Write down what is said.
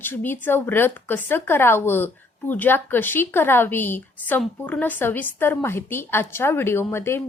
पंचमीचं व्रत कसं करावं, पूजा कशी करावी, संपूर्ण सविस्तर माहिती आजच्या व्हिडिओमध्ये.